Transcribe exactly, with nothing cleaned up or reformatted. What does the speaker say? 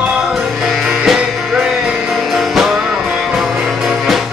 It breaks my heart.